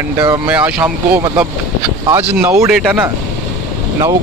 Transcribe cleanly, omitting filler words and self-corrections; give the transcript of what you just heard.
And मैं आज शाम को, मतलब आज 9 डेट है ना, 9।